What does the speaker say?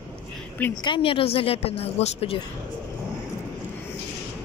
Блин, камера заляпана, господи.